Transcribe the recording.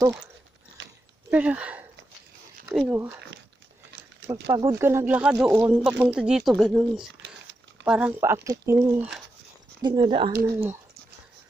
To. Pero, pag pagod ka naglakad doon, papunta dito, ganun. Parang paakyat din yung dinadaanan mo.